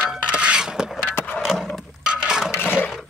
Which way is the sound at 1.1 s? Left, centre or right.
Left.